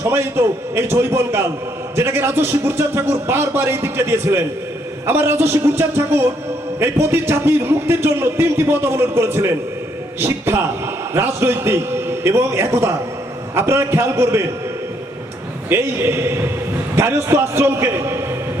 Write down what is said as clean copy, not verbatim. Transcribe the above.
সমাহিত এই যৌবনকাল, যেটাকে রাজর্ষি গুরুচাঁদ ঠাকুর বারবার এই দিকটা দিয়েছিলেন। আমার রাজর্ষি গুরুচাঁদ ঠাকুর এই পতিত জাতির মুক্তির জন্য তিনটি পথ অবলম্বন করেছিলেন: শিক্ষা, রাজনৈতিক এবং একতা। আপনারা খেয়াল করবেন, এই গার্হস্থ্য আশ্রমকে।